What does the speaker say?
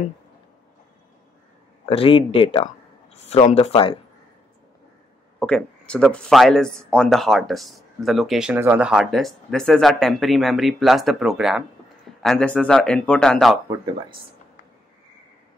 Read data from the file. Okay, so the file is on the hard disk, the location is on the hard disk. This is our temporary memory plus the program, and this is our input and the output device.